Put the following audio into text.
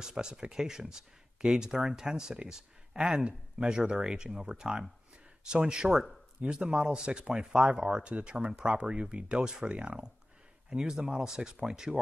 Specifications, gauge their intensities, and measure their aging over time. So in short, use the model 6.5R to determine proper UV dose for the animal, and use the model 6.2R.